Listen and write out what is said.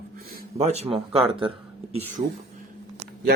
Бачимо картер і щуп.